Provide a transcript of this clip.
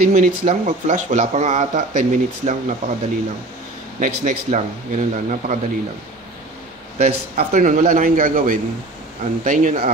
Minutes lang mag-flash, wala pa nga ata, 10 minutes lang, napakadali lang. Next, next lang, ganun lang, napakadali lang. Tapos, after nun, wala na kayong gagawin. Antayin nyo na.